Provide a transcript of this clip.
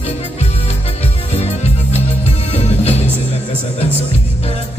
No me dejes en la casa tan solita.